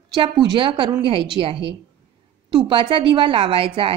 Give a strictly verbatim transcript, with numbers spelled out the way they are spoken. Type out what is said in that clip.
च्या पूजा करून घ्यायची आहे. तुपाचा दिवा लावायचा आहे.